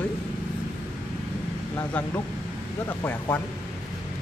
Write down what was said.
La răng đúc rất là khỏe khoắn.